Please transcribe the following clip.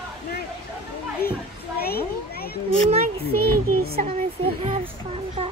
We might see you some if we have some.